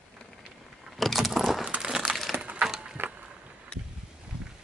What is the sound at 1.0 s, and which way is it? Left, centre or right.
Vehicle, centre.